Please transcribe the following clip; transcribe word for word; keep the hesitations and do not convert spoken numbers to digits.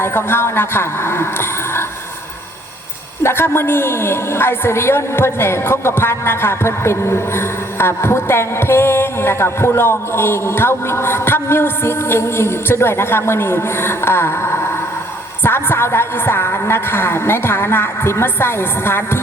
ของเฮานะคะ นะคะมื้อนี้ไอสุริยนต์เพิ่นเนี่ยคงกระพันนะคะ เพิ่นเป็น อ่าผู้แต่งเพลงแล้วก็ผู้ร้องเองเท่าทำ music เองอีกช่วยด้วยนะคะมื้อนี้อ่า สามสาวดาวอีสานนะคะ ในฐานะที่มาใส่สถานที่